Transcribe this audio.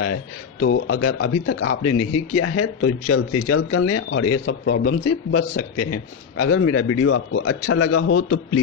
है। तो अगर अभी तक आपने नहीं किया है तो जल्द से जल्द कर लें और ये सब प्रॉब्लम से बच सकते हैं। अगर मेरा वीडियो आपको अच्छा लगा हो तो प्लीज़।